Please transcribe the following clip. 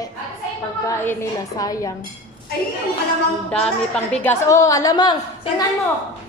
Pagkain nila, sayang. Ay, yung alamang. Dami pang bigas. Oh, alamang. Tingnan mo.